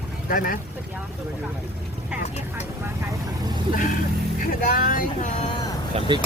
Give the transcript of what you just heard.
ได้ไหม สุดยอด แถมพี่คะมาไกลค่ะ ได้ค่ะ แถมพริก